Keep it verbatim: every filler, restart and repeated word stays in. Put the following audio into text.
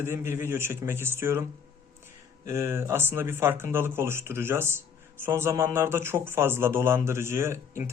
Bir video çekmek istiyorum. Ee, aslında bir farkındalık oluşturacağız. Son zamanlarda çok fazla dolandırıcıyı